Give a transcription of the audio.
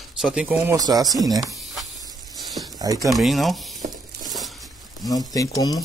Só tem como mostrar assim, né? Aí também não tem como.